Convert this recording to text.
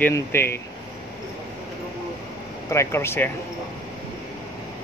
Gente Crackers ya.